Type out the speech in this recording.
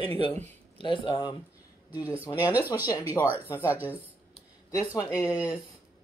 Anywho, let's do this one. Now, this one shouldn't be hard since this one is